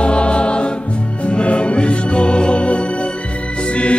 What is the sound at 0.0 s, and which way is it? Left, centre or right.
Music, left.